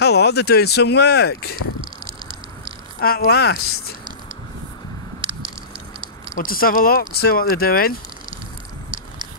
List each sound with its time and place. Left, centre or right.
0.0 s speech: left
3.0 s speech: left
5.2 s squish: centre
6.3 s speech: left